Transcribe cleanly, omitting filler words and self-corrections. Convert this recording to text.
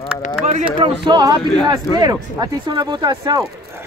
O barulho é pra um só, rápido e rasteiro. Atenção na votação.